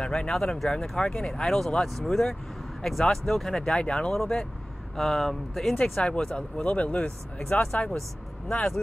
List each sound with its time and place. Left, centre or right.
0.0 s speech: centre
0.3 s speech: centre
3.7 s speech: centre
4.1 s speech: centre
6.0 s speech: centre